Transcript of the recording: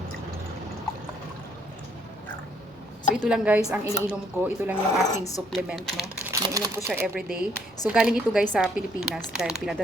So ito lang guys ang iniinom ko. Ito lang yung aking supplement, no. Iniinom ko siya everyday. So galing ito guys sa Pilipinas dahil pinadala